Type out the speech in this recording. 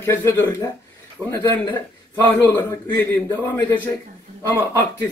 Merkezde de öyle. O nedenle fahri olarak üyeliğim devam edecek ama aktif.